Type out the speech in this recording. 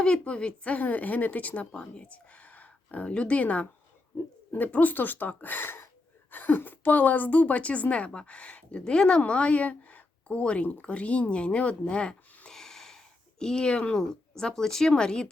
Відповідь — це генетична пам'ять. Людина не просто ж так впала з дуба чи з неба. Людина має корінь, коріння, і не одне. І, ну, за плечима рід.